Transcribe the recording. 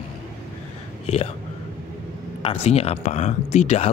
Ya. Artinya apa? Tidak.